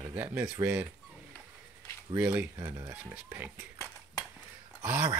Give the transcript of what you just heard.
Is that Miss Red? Really? Oh, no, that's Miss Pink. All right.